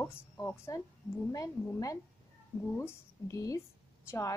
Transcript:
Ox, oxen, woman, women, goose, geese, child.